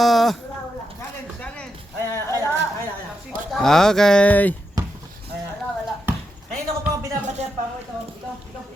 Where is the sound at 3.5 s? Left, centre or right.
Centre; by 4.6 s left.